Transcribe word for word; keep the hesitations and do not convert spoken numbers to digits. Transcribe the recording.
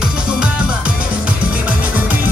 Dice su mamá. Que baile.